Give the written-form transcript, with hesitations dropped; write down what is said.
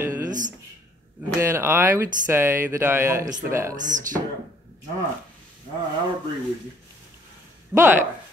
Then I would say the Daiya is the best. Yeah. All right, I'll agree with you. But